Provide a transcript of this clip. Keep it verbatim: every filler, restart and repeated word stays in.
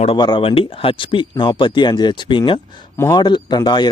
வர்ற வண்டி ஹெச்பி நாற்பத்தி அஞ்சு ஹெச்பிங்க. மாடல் ரெண்டாயிரம்.